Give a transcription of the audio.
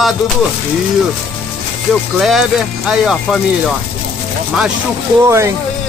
Dudu. Isso. Seu Kleber. Aí, ó, família, ó. Machucou, hein?